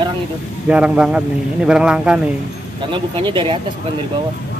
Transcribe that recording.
Jarang itu. Jarang banget nih. Ini barang langka nih. Karena bukannya dari atas, bukan dari bawah.